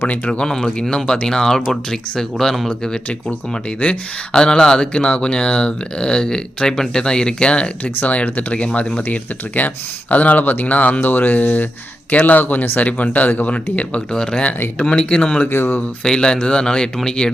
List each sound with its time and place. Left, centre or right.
0.1 s speech: left
0.4 s speech: centre; by 14.0 s left
14.1 s speech: centre
15.4 s speech: left
16.0 s speech: centre